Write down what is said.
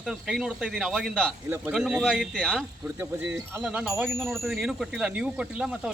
ಕೈ ನೋಡ್ತಾ ಇದ್ದೀನಿ ಅವಾಗಿಂದ. ಇಲ್ಲ. ಗಂಡು ಮಗು ಆಗೈತಿ, ಆ? ಕೊಡ್ತೇವಪ್ಪಾಜಿ. ಅಲ್ಲ, ನಾನು ಅವಾಗಿಂದ ನೋಡ್ತಾ ಇದ್ದೀನಿ, ಏನು ಕೊಟ್ಟಿಲ್ಲ, ನೀವು ಕೊಟ್ಟಿಲ್ಲ ಮತ್ತೆ.